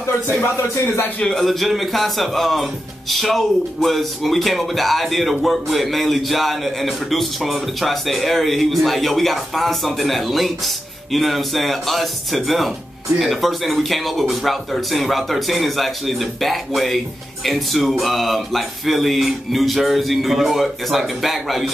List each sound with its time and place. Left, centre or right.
0.0 s speech: left
1.2 s speech: centre